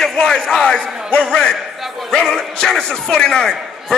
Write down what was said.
Of why his eyes were red. Genesis 49.